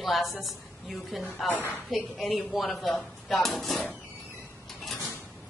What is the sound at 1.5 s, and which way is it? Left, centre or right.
Speech, right.